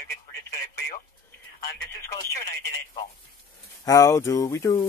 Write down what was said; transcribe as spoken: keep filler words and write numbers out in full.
I can put it correct for you. And this is cost you ninety-nine pounds. How do we do?